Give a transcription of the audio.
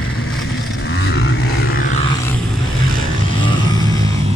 (no speech)